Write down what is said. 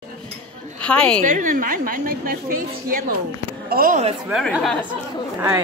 Hi. It's better than mine. Mine made my face yellow. Oh, that's very nice. All right.